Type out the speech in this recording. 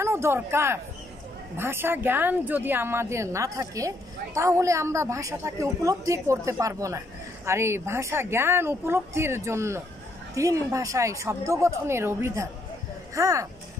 দরকার? ভাষা জ্ঞান যদি আমাদের না থাকে তাহলে আমরা ভাষাটাকে উপলব্ধি করতে পারবো না। আর এই ভাষা জ্ঞান উপলব্ধির জন্য তিন ভাষায় শব্দ গঠনের অভিধান, হ্যাঁ।